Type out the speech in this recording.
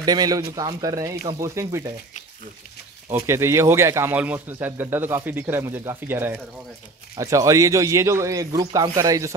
गड्ढे में लोग जो काम कर रहे हैं ये कंपोस्टिंग पिट है। ओके, तो ये हो गया काम ऑलमोस्ट, शायद गड्ढा तो काफ़ी दिख रहा है मुझे, काफ़ी गहरा है। अच्छा, और ये जो ग्रुप काम कर रहा है, ये जो